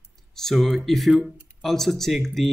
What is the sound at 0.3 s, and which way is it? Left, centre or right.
Speech, centre.